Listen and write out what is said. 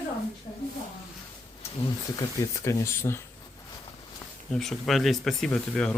Ой, це капец, конечно. Я в шоке. Олесь, спасибо тебе огромное.